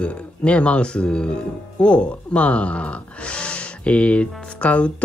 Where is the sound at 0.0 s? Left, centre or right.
Left.